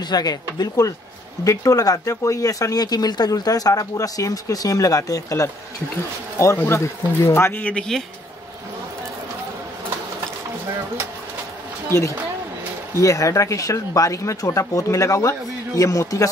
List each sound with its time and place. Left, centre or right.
0.0 s speech: left
6.3 s speech: left
7.7 s a man's voice: centre
12.9 s speech: left